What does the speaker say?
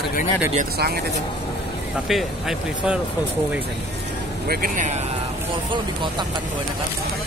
Harganya ada di atas langit itu. Tapi I prefer Volvo Wagon. Wagon ya, Volvo lebih kotak kan kebanyakan.